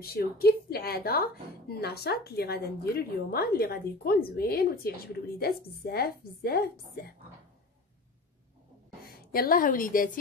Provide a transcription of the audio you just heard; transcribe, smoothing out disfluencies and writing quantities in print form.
نمشيو كيف العادة النشاط اللي غادا نديرو اليوم، اللي غادي يكون زوين وتيعجب الوليدات بزاف بزاف بزاف. يلا وليداتي.